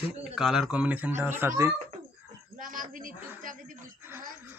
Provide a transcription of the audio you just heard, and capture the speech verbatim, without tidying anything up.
Colour কম্বিনেশনটার সাথে।